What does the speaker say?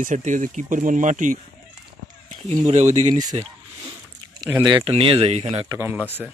এই সাইড থেকে যে কি পরিমাণ মাটি ইন্দুরে ওইদিকে নিচ্ছে, এখান থেকে একটা নিয়ে যাই। এখানে একটা কমলা আছে।